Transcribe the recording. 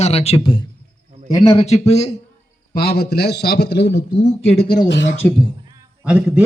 ரட்சிப்பு. என்ன ரட்சிப்பு? பாவத்துல சாபத்துல உன்னை தூக்கி எடுக்கிற ஒரு ரட்சிப்பு. அதுக்கு.